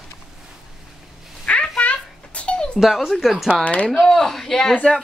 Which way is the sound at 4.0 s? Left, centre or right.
Centre.